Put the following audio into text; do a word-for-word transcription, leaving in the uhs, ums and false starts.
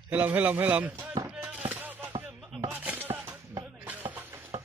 Helam helam helam.